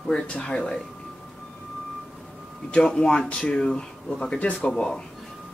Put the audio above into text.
Where to highlight. You don't want to look like a disco ball.